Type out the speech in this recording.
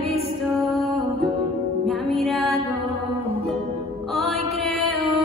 Cristo me ha mirado, hoy creo.